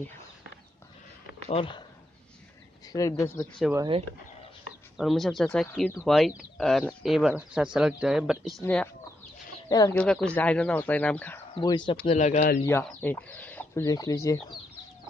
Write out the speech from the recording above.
और इसके 10 बच्चे हुआ है। और मुझे सबसे अच्छा cute white and ये वाला सबसे अच्छा लगता है, बट इसने लड़कियों का कुछ दायरा ना होता है नाम का, वो इसे अपने लगा लिया है। तो देख लीजिए।